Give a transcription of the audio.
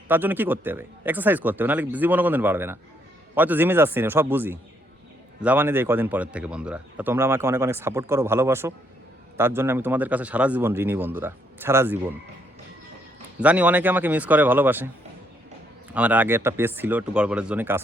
তার জন্য কী করতে হবে? এক্সারসাইজ করতে হবে, নাহলে জীবনও কোনদিন বাড়বে না। হয়তো জিমে যাচ্ছি না, সব বুঝি, যাবানি দিয়ে কদিন পরের থেকে বন্ধুরা। তা তোমরা আমাকে অনেক অনেক সাপোর্ট করো, ভালোবাসো, তার জন্য আমি তোমাদের কাছে সারা জীবন ঋণী বন্ধুরা, সারা জীবন। জানি অনেকে আমাকে মিস করে, ভালোবাসে। আমার আগে একটা পেজ ছিল, একটু গড়বড়ের জন্য কাজ।